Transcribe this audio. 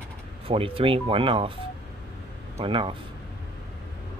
43, 1 off, 1 off.